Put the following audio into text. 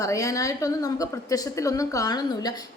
പറയാനായിട്ടൊന്നും നമുക്ക് പ്രത്യക്ഷത്തിലൊന്നും കാണുന്നില്ല.